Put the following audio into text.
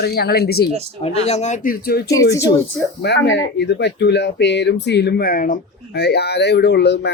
ഞങ്ങൾ എന്ത് ചെയ്യും? എന്നിട്ട് ഞങ്ങൾ തിരിച്ചു പോയി ചോദിച്ചു, മാം ഇത് പറ്റൂല, പേരും സീലും വേണം, ആരാ ഇവിടെ ഉള്ളത്?